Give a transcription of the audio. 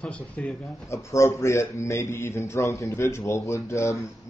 Appropriate and maybe even drunk individual would